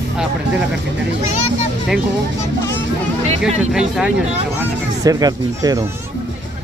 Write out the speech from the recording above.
A aprender la carpintería. Tengo como 28, 30 años de trabajar en la carpintería. Ser carpintero.